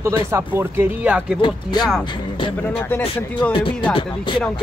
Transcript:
Toda esa porquería que vos tirás. Pero no tenés sentido de vida. Te dijeron que